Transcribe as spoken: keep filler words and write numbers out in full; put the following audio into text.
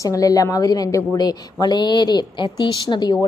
ങ്ങളെല്ലാം അവരും എന്റെ കൂടെ വളരെ തീക്ഷ്ണതയോടെ.